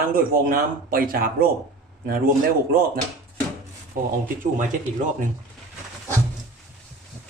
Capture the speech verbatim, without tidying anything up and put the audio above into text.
างด้วยฟองน้ำไปสามรอบนะรวมแล้วหกรอบนะ ก็เอาทิชชู่มาเช็ดอีกรอบหนึ่ง